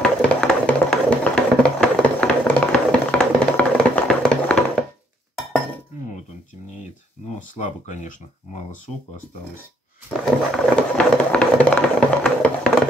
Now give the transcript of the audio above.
Ну вот он темнеет, но слабо, конечно, мало сока осталось.